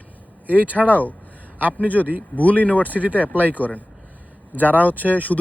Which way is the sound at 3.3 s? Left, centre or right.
Left.